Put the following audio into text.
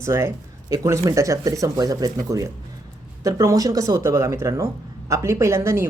आहे. 19 मिनिटाच्या आत तरी संपवायचा प्रयत्न करूयात. तर प्रमोशन कसं होतं बघा मित्रांनो, आपली पहिल्यांदा नियुक्ती.